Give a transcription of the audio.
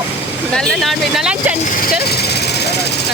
நல்ல நான்வெஜ் நல்லா இருந்துச்சு அங்கிள்.